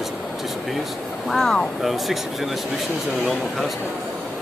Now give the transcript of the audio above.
Disappears. Wow. 60% less emissions than a normal casket.